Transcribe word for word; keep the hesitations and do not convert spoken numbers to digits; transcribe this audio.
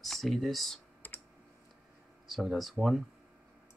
see this. So that's one.